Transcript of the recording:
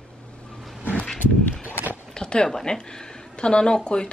例えばね、棚のこういう。